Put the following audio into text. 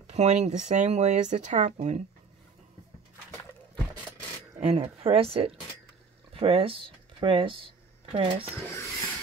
pointing the same way as the top one. And I press it, press, press, press.